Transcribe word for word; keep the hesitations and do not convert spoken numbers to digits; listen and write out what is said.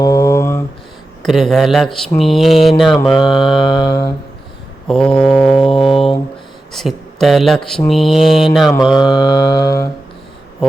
கிரகலக்ஷ்மியே நம. ஓம் சித்தலக்ஷ்மியே நம.